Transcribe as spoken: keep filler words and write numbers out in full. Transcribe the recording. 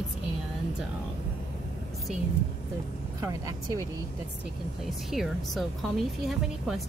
And um, seeing the current activity that's taking place here. So call me if you have any questions.